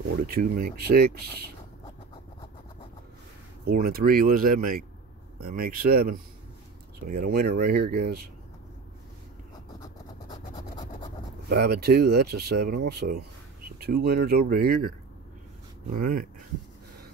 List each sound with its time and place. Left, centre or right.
0.2 s speech: right
3.6 s speech: right
11.4 s speech: right